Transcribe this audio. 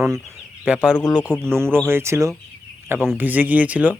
কারণ পেপারগুলো খুব নোংরা হয়েছিল এবং ভিজে গিয়েছিল।